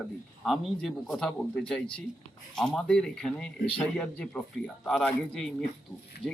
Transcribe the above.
দিক। আমি যে কথা বলতে চাইছি, আমাদের এখানে এসআইআর যে প্রক্রিয়া, তার আগে যে এই মৃত্যু, যে